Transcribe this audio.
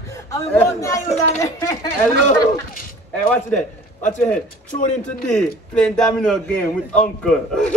I'm about to use that. Hello. Hey, watch that. Watch your head. Tune in today, playing domino game with Uncle.